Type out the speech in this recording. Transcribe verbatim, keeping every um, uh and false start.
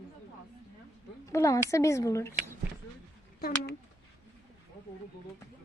Bulamazsa biz buluruz. Tamam.